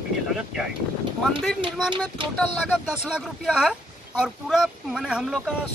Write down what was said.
लागत क्या है? मंदिर निर्माण में टोटल लागत 10 लाख रुपया है और पूरा माने हम लोग का।